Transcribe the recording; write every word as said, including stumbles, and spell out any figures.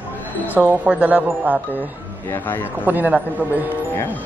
So, for the love of ate, Yeah, kaya ko. Kukunin na natin to, be. Yeah.